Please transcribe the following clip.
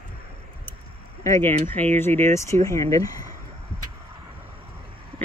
Again, I usually do this two-handed.